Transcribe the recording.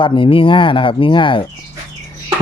วัดนี่มีง่านะครับ มีง่า